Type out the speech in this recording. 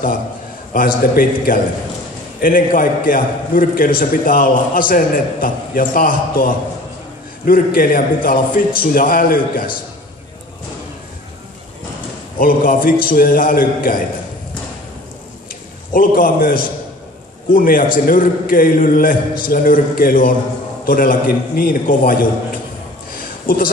Pääsette pitkälle. Ennen kaikkea nyrkkeilyssä pitää olla asennetta ja tahtoa. Nyrkkeilijän pitää olla fiksu ja älykäs. Olkaa fiksuja ja älykkäitä. Olkaa myös kunniaksi nyrkkeilylle, sillä nyrkkeily on todellakin niin kova juttu. Mutta